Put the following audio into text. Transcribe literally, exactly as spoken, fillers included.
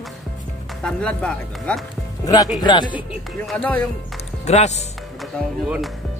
Tanlad ba? Ay, tanlad? Grass, grass. Yung ano, yung... Grass. Ano ba tawag yun?